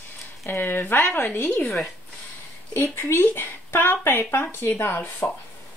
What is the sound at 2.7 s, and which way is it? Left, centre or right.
Speech, left.